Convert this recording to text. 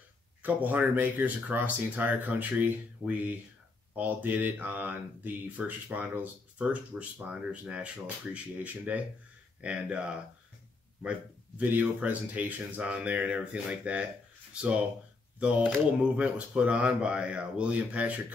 A couple hundred makers across the entire country. We all did it on the First Responders National Appreciation Day, and my video presentations on there and everything like that. So the whole movement was put on by William Patrick.